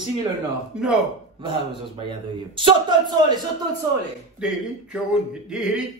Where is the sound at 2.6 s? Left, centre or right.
Centre.